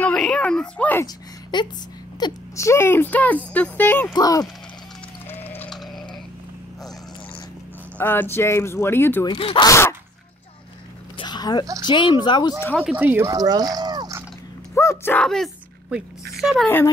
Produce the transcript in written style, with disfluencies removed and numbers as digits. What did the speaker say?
Over here on the Switch, it's the James Does the Fan Club. James, what are you doing? Ah! James, I was talking to you, bro. Well, Thomas! Wait, somebody in my